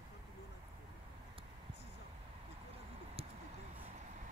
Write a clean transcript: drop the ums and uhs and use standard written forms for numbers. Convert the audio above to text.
Enfant que nous on a formé pendant 10 ans et qu'on a vu le petit de 15 ans.